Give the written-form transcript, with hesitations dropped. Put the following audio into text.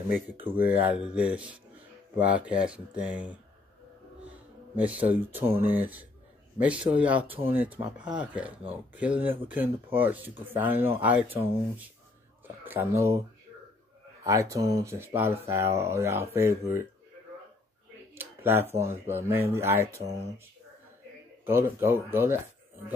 Make a career out of this broadcasting thing. Make sure you tune in. Make sure y'all tune in to my podcast. You know, Killing It with King Departs. You can find it on iTunes. Because I know iTunes and Spotify are y'all favorite platforms, but mainly iTunes. Go to